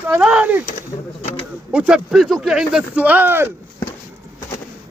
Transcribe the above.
أسألانك، أثبتك عند السؤال.